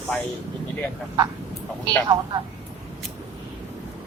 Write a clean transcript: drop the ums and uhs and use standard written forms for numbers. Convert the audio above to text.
ไปอิมพีเรียลครับ ค่ะ ขอบคุณครับ ขอบคุณค่ะ